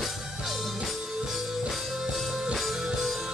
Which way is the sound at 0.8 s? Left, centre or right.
Centre.